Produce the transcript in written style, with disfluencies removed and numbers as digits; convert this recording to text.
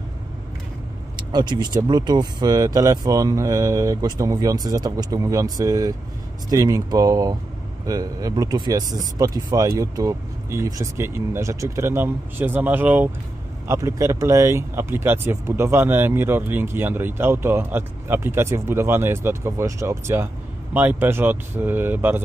Oczywiście Bluetooth, telefon głośno mówiący, zestaw głośno mówiący, streaming po Bluetoothie z Spotify, YouTube i wszystkie inne rzeczy, które nam się zamarzą. Apple CarPlay, aplikacje wbudowane, MirrorLink i Android Auto. Aplikacje wbudowane, jest dodatkowo jeszcze opcja My Peugeot, bardzo